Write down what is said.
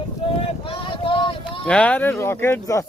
আরে রকেট।